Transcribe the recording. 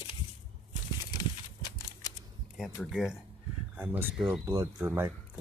Can't forget, I must spill blood for my